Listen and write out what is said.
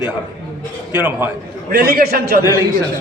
দেওয়া হবে, যেরকম হয়। রেলিগেশন চলে। রেলিগেশন।